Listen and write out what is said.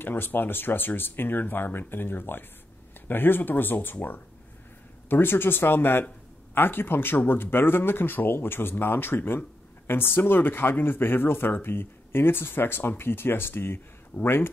And respond to stressors in your environment and in your life. Now, here's what the results were. The researchers found that acupuncture worked better than the control, which was non-treatment, and similar to cognitive behavioral therapy in its effects on PTSD, ranked.